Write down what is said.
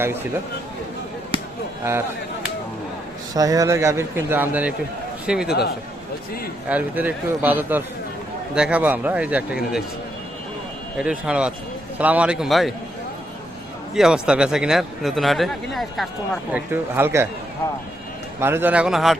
গাভী ছিল। আর শাহিওয়ালের গাভীর কিন্তু আমদানি একটু সীমিত দর্শক। এর ভিতরে একটু বাজার দর দেখাবো আমরা। এই যে একটা কিন্তু দেখছি, এটা ষাঁড় আছে। সালাম আলাইকুম ভাই, কি অবস্থা বেচা কিনার নতুন হাটে? একটু হালকা, মানুষজন এখনো হাট।